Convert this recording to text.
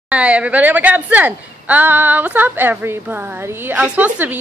Hi, everybody. Oh my God, sun! What's up, everybody? I was supposed to be